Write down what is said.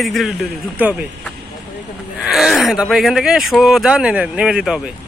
এদিক দিয়ে ঢুকতে হবে, তারপর এখান থেকে সোজা নেমে যেতে হবে।